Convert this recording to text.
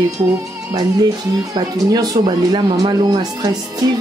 Bandeko, baleki, bato nyonso balela Mama Longa Stress TV.